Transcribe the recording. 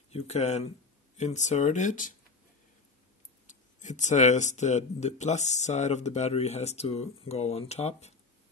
You can insert it. It says that the plus side of the battery has to go on top.